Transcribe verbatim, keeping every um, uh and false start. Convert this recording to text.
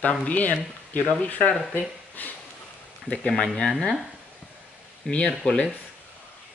También quiero avisarte de que mañana, miércoles,